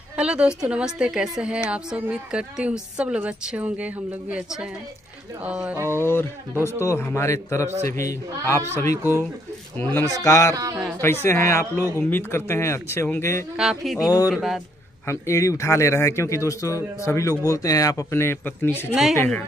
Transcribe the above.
Hello दोस्तों, नमस्ते। कैसे हैं आप सब? उम्मीद करती हूँ सब लोग अच्छे होंगे। हम लोग भी अच्छे हैं। और दोस्तों हमारे तरफ से भी आप सभी को नमस्कार। कैसे हैं आप लोग? उम्मीद करते हैं अच्छे होंगे। काफी दिनों के बाद हम एड़ी उठा ले रहे हैं क्योंकि दोस्तों सभी लोग बोलते हैं आप अपने पत्नी से छोटे हैं।